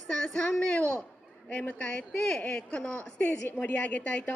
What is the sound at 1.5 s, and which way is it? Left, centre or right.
A woman's voice, left.